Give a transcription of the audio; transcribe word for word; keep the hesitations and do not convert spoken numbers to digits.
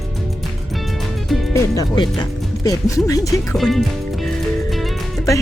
เป็ดอะเป็ดอะเป็ด ไม่ใช่คน ไป